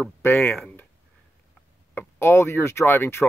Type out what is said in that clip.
Band. Of all the years driving trucks.